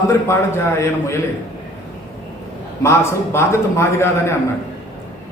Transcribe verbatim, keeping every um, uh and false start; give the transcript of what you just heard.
అందరి పాడ జా- ఈయన మొయ్యలేదు. మా అసలు బాధ్యత మాది కాదని అన్నాడు.